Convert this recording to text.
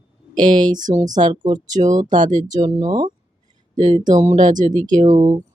এই সংসার করছো তাদের জন্য। যদি তোমরা কেউ।